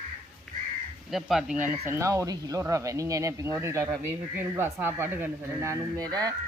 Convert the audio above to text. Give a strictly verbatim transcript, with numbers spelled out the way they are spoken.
இதை பார்த்தீங்கன்னு சொன்னால் ஒரு கிலோ ரவை. நீங்கள் நினைப்பீங்க ஒரு கிலோ ரவை இதுக்கு இவ்வளோ சாப்பாடுங்கன்னு சொல்லி. நான் உண்மையில.